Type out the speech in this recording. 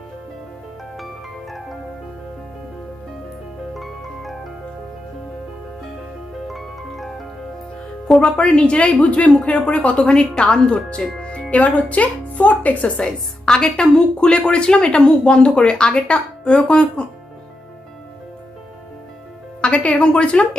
করবার পরে নিজেরাই বুঝবে মুখের ওপরে কতখানি টান ধরছে। এবার হচ্ছে ফোর্থ এক্সারসাইজ। আগেরটা মুখ খুলে করেছিলাম, এটা মুখ বন্ধ করে। আগেরটা এরকম করেছিলাম।